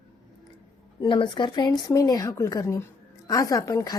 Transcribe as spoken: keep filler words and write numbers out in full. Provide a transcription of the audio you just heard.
नमस्कार फ्रेंड्स, मी नेहा कुलकर्णी. आज आपण खा.